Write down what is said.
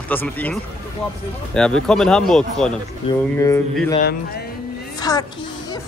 Das mit Ihnen? Ja, willkommen in Hamburg, Freunde. Junge, Wieland. Fuck.